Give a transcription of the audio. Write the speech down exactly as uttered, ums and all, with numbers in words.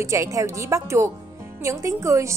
Chạy theo dí bắt chuột. Những tiếng cười.